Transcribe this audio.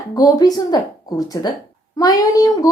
ഗോപി സുന്ദർ കുറിച്ചത്. മയോനിയും.